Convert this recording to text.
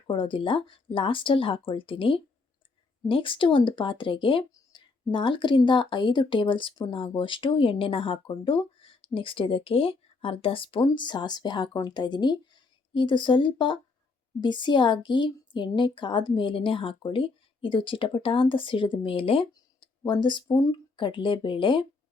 ಇಟ್ಕೊಳ್ಳೋದಿಲ್ಲ, ಲಾಸ್ಟಲ್ಲಿ ಹಾಕ್ಕೊಳ್ತೀನಿ. ನೆಕ್ಸ್ಟ್ ಒಂದು ಪಾತ್ರೆಗೆ 4ರಿಂದ 5 ಟೇಬಲ್ ಸ್ಪೂನ್ ಆಗುವಷ್ಟು ಎಣ್ಣೆನ ಹಾಕ್ಕೊಂಡು ನೆಕ್ಸ್ಟ್ ಇದಕ್ಕೆ ಅರ್ಧ ಸ್ಪೂನ್ ಸಾಸಿವೆ ಹಾಕ್ಕೊಳ್ತಾ ಇದ್ದೀನಿ. ಇದು ಸ್ವಲ್ಪ ಬಿಸಿಯಾಗಿ ಎಣ್ಣೆ ಕಾದ ಮೇಲೇ ಹಾಕ್ಕೊಳ್ಳಿ. ಇದು ಚಿಟಪಟ ಅಂತ ಸಿಡಿದ ಮೇಲೆ 1 ಸ್ಪೂನ್ ಕಡಲೆಬೇಳೆ.